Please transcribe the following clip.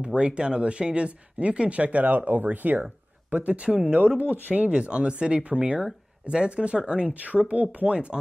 Breakdown of those changes, and you can check that out over here. But the two notable changes on the City Premier is that it's going to start earning triple points on